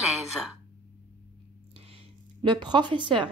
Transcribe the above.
Le professeur.